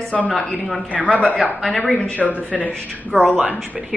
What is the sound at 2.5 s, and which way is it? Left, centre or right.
Speech, centre.